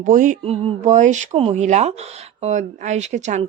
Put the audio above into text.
বয়স্ক মহিলা আয়ুষকে চান।